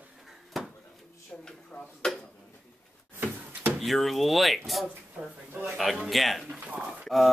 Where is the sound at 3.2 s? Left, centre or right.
Right.